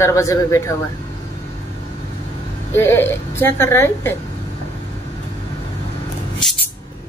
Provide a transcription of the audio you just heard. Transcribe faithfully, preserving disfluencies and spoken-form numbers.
दरवाजे में बैठा हुआ। ये, ये क्या कर रहा है?